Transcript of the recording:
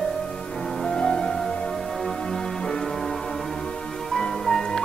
(no speech)